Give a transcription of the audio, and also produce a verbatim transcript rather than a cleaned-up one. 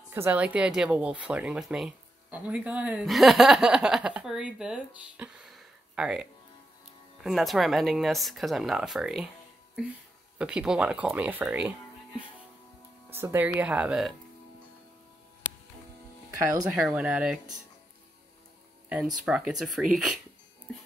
Because I like the idea of a wolf flirting with me. Oh my god. Furry bitch. All right. And that's where I'm ending this, because I'm not a furry. But people want to call me a furry. So there you have it. Kyle's a heroin addict. And Sprocket's a freak.